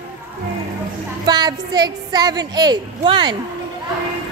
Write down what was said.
5, 6, 7, 8, 1.